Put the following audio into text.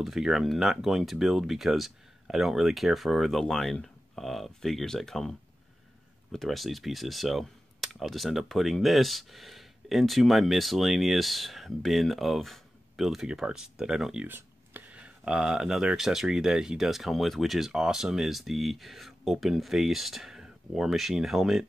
The figure I'm not going to build because I don't really care for the line figures that come with the rest of these pieces. So I'll just end up putting this into my miscellaneous bin of Build-A-Figure parts that I don't use. Another accessory that he does come with, which is awesome, is the open-faced War Machine helmet.